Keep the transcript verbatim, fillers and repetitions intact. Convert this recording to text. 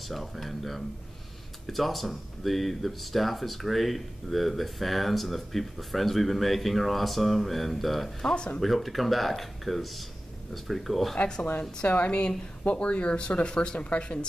Myself, and um, it's awesome. The the staff is great. The the fans and the people, the friends we've been making are awesome, and uh, Awesome. We hope to come back because it's pretty cool. Excellent. So, I mean, what were your sort of first impressions?